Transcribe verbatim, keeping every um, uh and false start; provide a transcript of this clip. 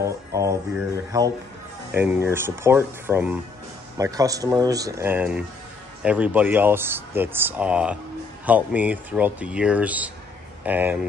All of your help and your support from my customers and everybody else that's uh, helped me throughout the years. And